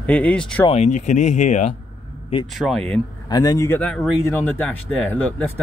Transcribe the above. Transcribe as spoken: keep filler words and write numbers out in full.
It is trying, you can hear here it trying, and then you get that reading on the dash there. Look, left